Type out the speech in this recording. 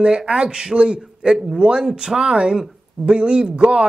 They actually, at one time, believed God.